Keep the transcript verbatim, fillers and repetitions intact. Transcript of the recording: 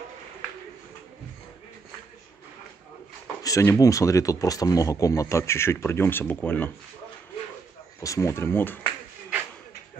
Все не будем смотреть, тут просто много комнат. Так, чуть-чуть пройдемся буквально. Посмотрим. Вот.